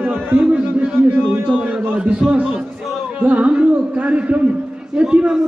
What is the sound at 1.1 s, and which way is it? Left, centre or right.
Speech, right.